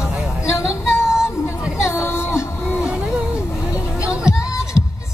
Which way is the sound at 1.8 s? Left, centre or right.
Left.